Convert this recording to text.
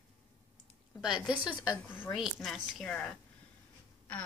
But this was a great mascara.